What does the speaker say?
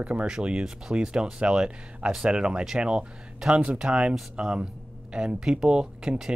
Commercial use. Please don't sell it. I've said it on my channel tons of times, and people continue.